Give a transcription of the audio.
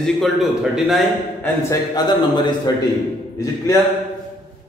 Is equal to 39 and other number is 30. Is it clear?